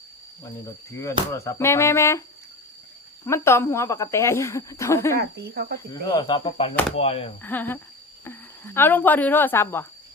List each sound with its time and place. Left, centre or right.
0.6 s speech: centre
3.2 s speech: centre
5.4 s speech: right
5.9 s speech: centre
7.4 s speech: centre